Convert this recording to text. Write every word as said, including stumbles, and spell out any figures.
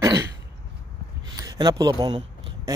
And I pull up on him.